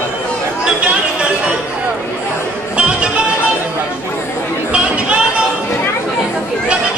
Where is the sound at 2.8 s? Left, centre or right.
Right.